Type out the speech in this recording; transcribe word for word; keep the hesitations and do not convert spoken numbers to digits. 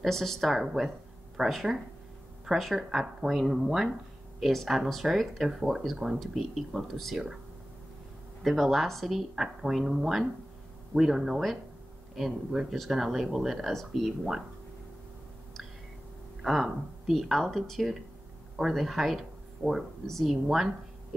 Let's just start with pressure. Pressure at point one is atmospheric, therefore is going to be equal to zero. The velocity at point one, we don't know it, and we're just gonna label it as V one. Um, the altitude or the height for Z one